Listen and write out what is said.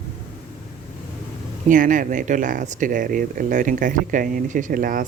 ഞാനായിരുന്നു ഏറ്റവും ലാസ്റ്റ് കയറിയത്. എല്ലാവരും കയറി കഴിഞ്ഞതിന് ശേഷം ലാസ്റ്റ്.